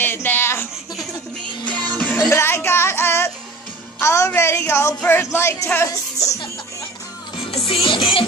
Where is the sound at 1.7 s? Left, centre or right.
Centre.